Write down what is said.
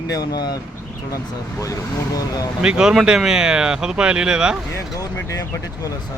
ఏమన్నా చూడండి సార్, 3 రోజులుగా ఉన్నాం. మీకు గవర్నమెంట్ ఏమి సదుపాయాలు ఇవ్వలేదా? ఏం గవర్నమెంట్ ఏం పట్టించుకోలేదు సార్.